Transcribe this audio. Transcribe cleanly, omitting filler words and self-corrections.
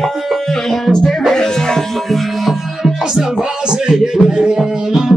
Mustafa سيدنا.